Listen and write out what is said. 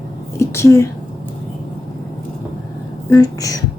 2, 3.